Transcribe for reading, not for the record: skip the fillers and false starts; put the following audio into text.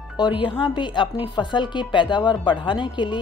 और यहाँ भी अपनी फसल की पैदावार बढ़ाने के लिए।